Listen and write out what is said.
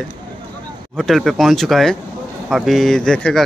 Hotel पे पहुंच चुका है, अभी देखेगा।